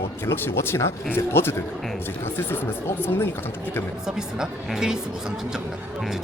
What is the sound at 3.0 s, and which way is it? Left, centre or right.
Speech, left.